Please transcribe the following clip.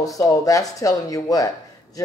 So that's telling you what?